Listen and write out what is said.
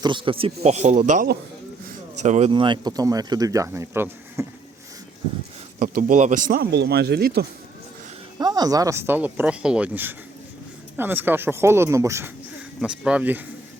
Трускавці похолодало. Це видно навіть по тому, як люди вдягнені, правда? Тобто була весна, було майже літо, а зараз стало прохолодніше. Я не скажу, що холодно, бо ж насправді.